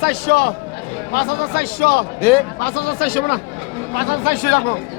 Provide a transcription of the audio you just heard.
400, 5400, 5400 না, 5400 রাখো।